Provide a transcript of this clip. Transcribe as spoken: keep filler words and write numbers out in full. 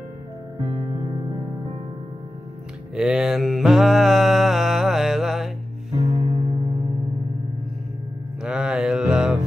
In my life, I love.